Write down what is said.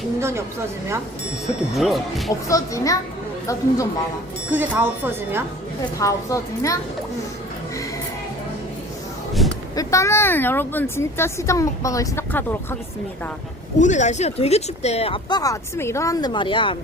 동전이 없어지면? 이 새끼 뭐야? 없어지면? 나 동전 많아. 그게 다 없어지면? 그게 다 없어지면? 일단은 여러분 진짜 시장 먹방을 시작하도록 하겠습니다. 오늘 날씨가 되게 춥대. 아빠가 아침에 일어났는데 말이야.